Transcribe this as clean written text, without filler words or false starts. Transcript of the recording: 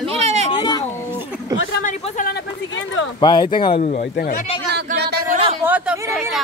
Mira, ve. Otra mariposa la anda persiguiendo. Va, ahí tenga la Lulo, ahí tenga. Yo tengo una foto, mira.